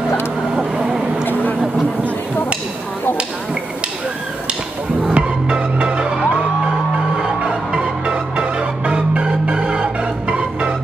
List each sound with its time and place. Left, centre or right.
0.6 s vehicle: right
5.1 s music: right